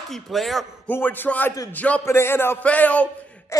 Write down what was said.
Player who would try to jump in the NFL.